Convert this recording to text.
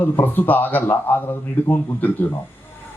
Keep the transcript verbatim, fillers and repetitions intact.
ಅದು ಪ್ರಸ್ತುತ ಆಗಲ್ಲ, ಆದ್ರೆ ಅದನ್ನ ಹಿಡ್ಕೊಂಡು ಕುಂತಿರ್ತೀವಿ ನಾವು.